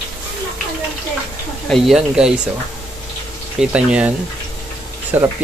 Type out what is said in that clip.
Ayan guys, oh. Kita nyo yan? Sarap.